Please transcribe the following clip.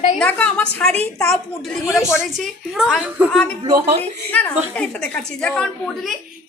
দেখো আমার শাড়ি তাও পুটলি করে পরেছি। আমি পুটলি, না না, এটা দেখাচ্ছি যে কারণ পুটলি।